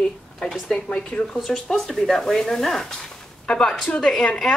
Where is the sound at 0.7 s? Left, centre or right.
Left.